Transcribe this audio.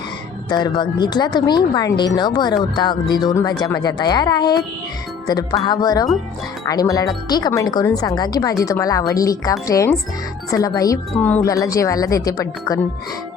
तर बघितला तुम्ही, भांडे न भरवता अगदी दोन भाज्या माझ्या तयार आहेत. तर पहा बरं आणि मला नक्की कमेंट करून सांगा की भाजी तुम्हाला आवडली का फ्रेंड्स. चला बाई, मुलाला जेवायला देते पटकन.